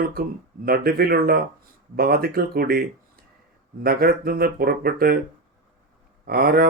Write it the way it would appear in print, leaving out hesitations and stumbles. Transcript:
നടുവിലുള്ള വാതിൽക്കൽ കൂടി നഗരത്തിൽ നിന്ന് പുറപ്പെട്ട്.